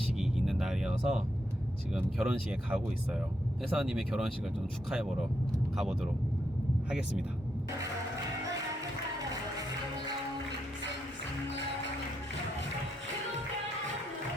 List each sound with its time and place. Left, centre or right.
0.2 s music: centre
2.1 s speech: centre